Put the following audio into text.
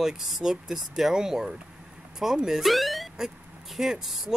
Like, slope this downward. Problem is, I can't slope.